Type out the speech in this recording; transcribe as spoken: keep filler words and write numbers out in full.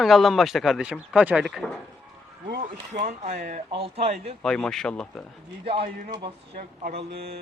Kangal'dan başla kardeşim. Kaç aylık? Bu şu an e, altı aylık. Ay maşallah be. yedi aylığına basacak aralığı.